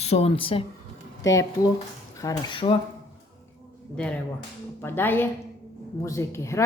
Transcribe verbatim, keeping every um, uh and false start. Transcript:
Сонце, тепло, хорошо. Дерево опадає, музики грають.